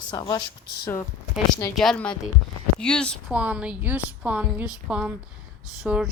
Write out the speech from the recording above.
Savaş kutusu. Heç nə gəlmədi. 100 puanı, 100 puan, 100 puan. Surge.